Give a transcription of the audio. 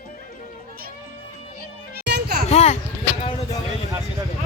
হ্যাঁ।